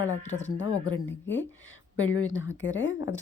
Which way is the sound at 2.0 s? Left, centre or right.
Left.